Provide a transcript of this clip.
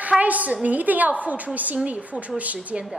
开始你一定要付出心力、付出时间的。